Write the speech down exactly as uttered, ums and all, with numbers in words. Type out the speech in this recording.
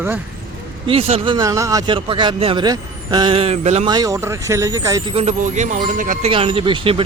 ഈ സ്ഥലത്ത് നിന്നാണ് ആ ചെറുപ്പക്കാരനെ അവർ ബലമായി ഓട്ടോറിക്ഷയിലേക്ക് കയറ്റിക്കൊണ്ട് പോവുകയും അവിടെ നിന്ന് കത്തി കാണിച്ച് ഭീഷണിപ്പെടുത്തുകയും.